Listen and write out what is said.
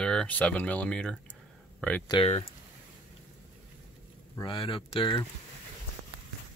There, 7mm, right there, right up there.